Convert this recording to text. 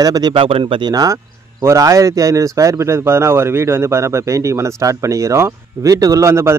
எதை பற்றி பார்க்க போகிறேன்னு பார்த்தீங்கன்னா, ஒரு 1500 ஸ்கொயர் ஃபீட் வந்து பார்த்தீங்கன்னா ஒரு வீடு வந்து பார்த்தீங்கன்னா இப்போ பெயிண்டிங் பண்ண ஸ்டார்ட் பண்ணிக்கிறோம். வீட்டுக்குள்ளே வந்து பார்த்தீங்கன்னா.